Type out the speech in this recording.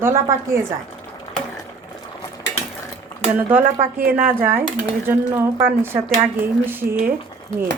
দলা পাকিয়ে যায়, যেন দলা পাকিয়ে না যায় এর জন্য পানির সাথে আগেই মিশিয়ে নিয়ে।